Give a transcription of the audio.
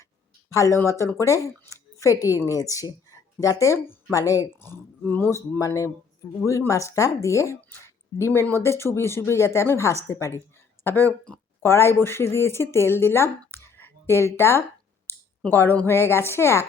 ভালো মতন করে ফেটিয়ে নিয়েছি, যাতে মানে মানে রুই মাছটা দিয়ে ডিমের মধ্যে চুবিয়ে চুবিয়ে যাতে আমি ভাজতে পারি। তারপরে কড়াই বসিয়ে দিয়েছি, তেল দিলাম, তেলটা গরম হয়ে গেছে।